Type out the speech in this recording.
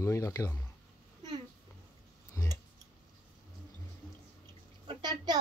眠いだけだもん。うん。ね。おた。